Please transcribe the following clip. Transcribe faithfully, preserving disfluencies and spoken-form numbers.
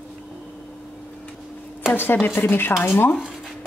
Це все ми перемішаємо.